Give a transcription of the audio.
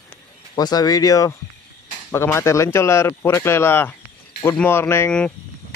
ಹೊಸ ವೀಡಿಯೋ ಬೊಕ ಮಾತೆರ್ಲ ಎಂಚೊಲ್ಲರ್ ಪೂರಕ್ಲೆಲ ಗುಡ್ ಮಾರ್ನಿಂಗ್.